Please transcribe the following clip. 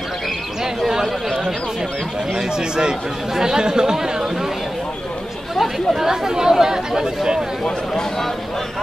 16.